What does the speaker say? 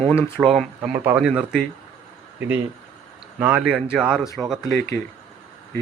3 ശ്ലോകം നമ്മൾ പറഞ്ഞു നിർത്തി. ഇനി 4, 5, 6 ശ്ലോകത്തിലേക്ക്.